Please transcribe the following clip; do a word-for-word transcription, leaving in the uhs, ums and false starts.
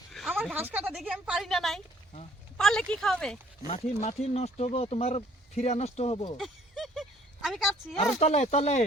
আমার ঘাস কাটা দেখি আমি পারি না নাই। হ্যাঁ। পারলে কি খাবে? মাটি মাটি নষ্ট হবো, তোমার ফিরা নষ্ট হবো। আমি কাটছি। আর তলে তলে।